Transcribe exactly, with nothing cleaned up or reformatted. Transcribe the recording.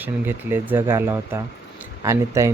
घेतले, जग आला होता आणि ताई.